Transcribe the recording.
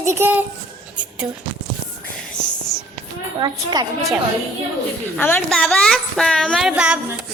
এদিকে তো মাছ কাটছে আমার বাবা, মা, আমার বাবা।